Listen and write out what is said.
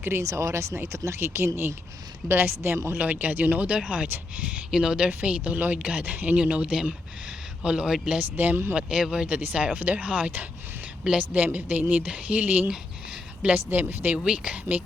Green sa oras na ito't nakikinig. Bless them, O Lord God. You know their hearts. You know their faith, O Lord God, and you know them. O Lord, bless them whatever the desire of their heart. Bless them if they need healing. Bless them if they weak. Make